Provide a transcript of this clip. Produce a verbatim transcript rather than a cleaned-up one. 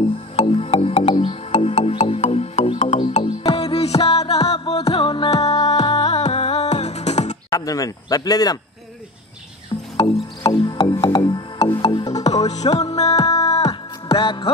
ইশারা বোঝো না। সাবধান ভাই, প্লে দিলাম। ও সোনা দেখো।